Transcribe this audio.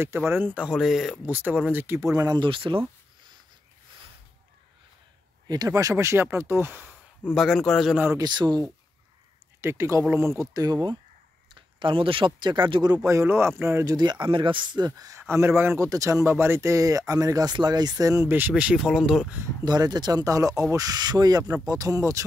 দেখতে পারেন, তাহলে বুঝতে পারবেন যে কী পরিমাণ আম ধরছিল। এটার পাশাপাশি আপনার তো বাগান করার জন্য আরও কিছু টেকনিক অবলম্বন করতেই হবো। তার মধ্যে সবচেয়ে কার্যকর উপায় হলো, আপনার যদি আমের বাগান করতে চান বা বাড়িতে আমের গাছ লাগাইছেন, বেশি বেশি ফলন ধরাইতে চান, তাহলে অবশ্যই আপনার প্রথম বছর।